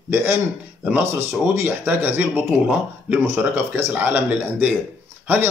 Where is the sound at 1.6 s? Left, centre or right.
Right.